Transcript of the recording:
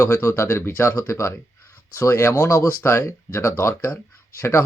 হয়তো তাদের বিচার হতে পারে। সো এমন অবস্থায় যেটা দরকার সেটা